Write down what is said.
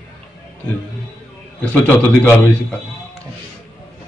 تے 174 دی کارروائی اسیں کر رہے ہاں۔